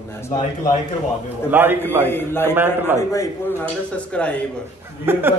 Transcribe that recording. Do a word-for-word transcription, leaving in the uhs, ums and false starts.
Like like کروا دیو۔ Like like comment like. بھائی بھلنا تے سبسکرائب۔